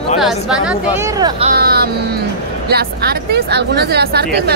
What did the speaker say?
Van a hacer las artes, algunas de las artes.